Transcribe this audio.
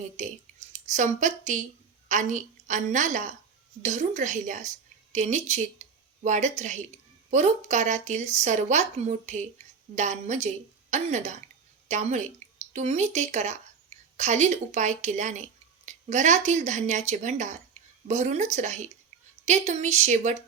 मिळते. संपत्ती आणि अन्नाला धरून राहिल्यास ते निश्चित वाढत राहील. परोपकारातील सर्वात मोठे दान म्हणजे अन्नदान. त्यामुळे तुम्ही ते करा. खालील उपाय केल्याने घरातील धान्याचे भंडार भरूनच राहील. ते तुम्ही शेवट.